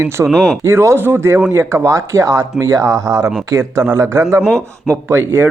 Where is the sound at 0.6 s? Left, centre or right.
Right.